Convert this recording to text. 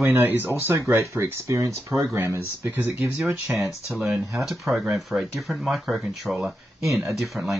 Arduino is also great for experienced programmers because it gives you a chance to learn how to program for a different microcontroller in a different language.